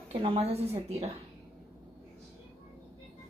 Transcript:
Que nomás así se tira.